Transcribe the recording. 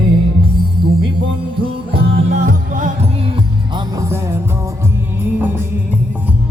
তুমি বন্ধু কালা পাখি, আমি যেন কি।